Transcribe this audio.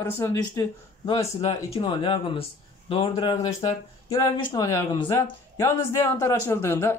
Arasına düştü. Dolayısıyla 2 nolu yargımız doğrudur arkadaşlar. Gelelim 3 nolu yargımıza. Yalnız D anahtar açıldığında.